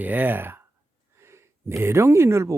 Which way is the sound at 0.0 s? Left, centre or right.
Right.